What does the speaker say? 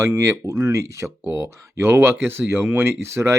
왕위에 올리셨고 여호와께서 영원히 이스라엘